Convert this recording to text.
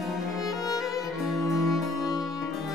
(no speech)